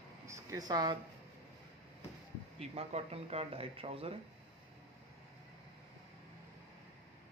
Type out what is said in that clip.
इसके साथ Pima cotton का डाइट ट्राउज़र है।